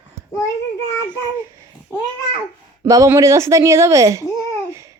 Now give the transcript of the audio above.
বাবা মরে যাচ্ছে তাই নিয়ে যাবে?